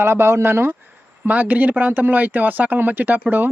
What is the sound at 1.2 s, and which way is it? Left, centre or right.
Speech, right.